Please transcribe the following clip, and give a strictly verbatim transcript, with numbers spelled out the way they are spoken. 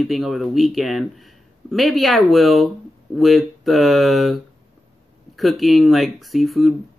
Anything over the weekend. Maybe I will with the cooking like seafood.